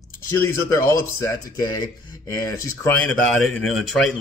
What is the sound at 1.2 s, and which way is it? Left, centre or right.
Speech, centre.